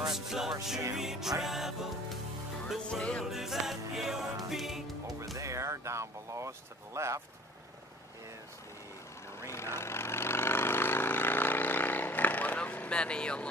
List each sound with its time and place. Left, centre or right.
0.0 s music: centre
2.9 s music: centre
3.3 s music: centre
5.2 s speech: right
9.5 s vehicle: left; by 13.5 s centre